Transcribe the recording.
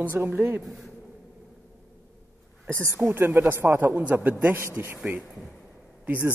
Unserem Leben. Es ist gut, wenn wir das Vaterunser bedächtig beten. Diese